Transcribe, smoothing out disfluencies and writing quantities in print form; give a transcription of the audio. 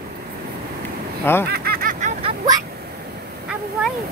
А?